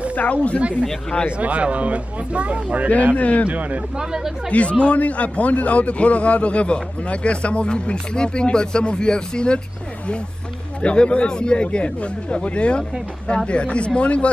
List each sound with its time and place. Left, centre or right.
0.1 s a man's voice: left
0.6 s speech: right
3.2 s a man's voice: left
3.4 s speech: right
3.9 s speech: centre
4.5 s a man's voice: left
10.8 s speech: left